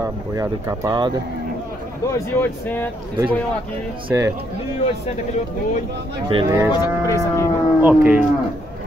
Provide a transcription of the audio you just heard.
Boiada capada. 2.800, esse boião aqui. Certo. 1.800 aquele outro boi. Beleza. Coisa com preço aqui, viu? Ok.